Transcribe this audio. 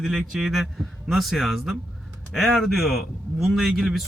Dilekçeyi de nasıl yazdım? Eğer diyor bununla ilgili bir